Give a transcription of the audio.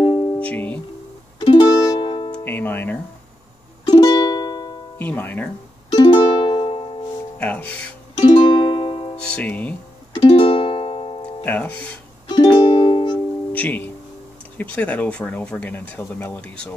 G, A minor, E minor, F, C, F, G. So you play that over and over again until the melody's over.